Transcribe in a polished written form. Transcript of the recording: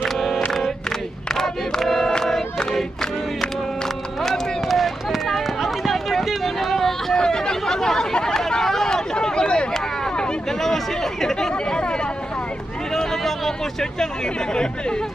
Happy birthday to you! Happy birthday! Ate na birthday mo na lang! Dalawa sila. Hindi naman nagkakapo shirt yan kung hindi birthday.